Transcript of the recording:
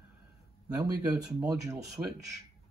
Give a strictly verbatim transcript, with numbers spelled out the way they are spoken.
Then we go to module switch.